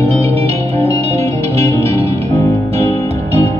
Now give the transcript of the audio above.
(no speech)